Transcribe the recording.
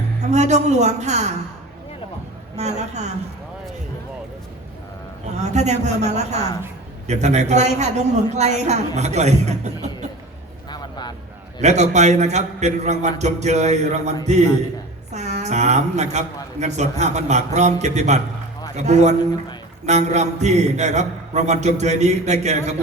อำเภอดงหลวงค่ะ มาแล้วค่ะอ๋อท่านในอำเภอมาแล้วค่ะ เกียรติท่านนายอำเภอ ไกลค่ะ ดงหลวงไกลค่ะ มาไกล และต่อไปนะครับเป็นรางวัลชมเชยรางวัลที่ สาม 3นะครับเงินสด 5,000 บาทพร้อมเกียรติบัตรกระบวนนางรำที่ได้รับรางวัลชมเชยนี้ได้แก่ขบวน